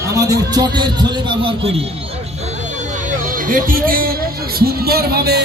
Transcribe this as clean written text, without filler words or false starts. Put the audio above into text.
আমাদের চটের থলে ব্যবহার করি। এটিকে সুন্দরভাবে।